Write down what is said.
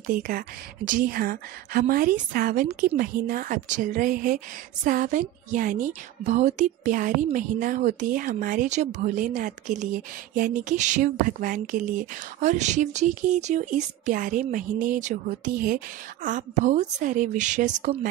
देगा। जी हाँ, हमारी सावन की महीना अब चल रहे हैं। सावन यानी बहुत ही प्यारी महीना होती है हमारे जो भोलेनाथ के लिए, यानी कि शिव भगवान के लिए। और शिव जी की जो इस प्यारे महीने जो होती है, आप बहुत सारे विशेष को।